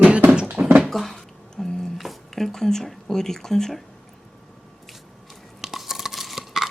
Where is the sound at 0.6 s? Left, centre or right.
Right.